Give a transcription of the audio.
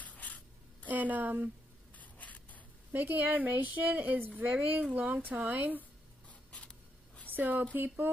And making animation is very long time. So people